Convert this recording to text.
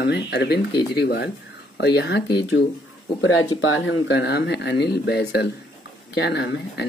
है अरविंद केजरीवाल। और यहाँ के जो उपराज्यपाल हैं उनका नाम है अनिल बैजल। क्या नाम है?